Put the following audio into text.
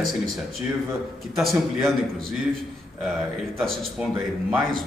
Essa iniciativa, que está se ampliando inclusive, ele está se dispondo a ir mais